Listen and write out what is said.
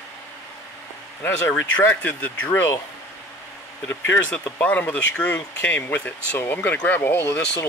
And as I retracted the drill, it appears that the bottom of the screw came with it. So I'm going to grab a hold of this little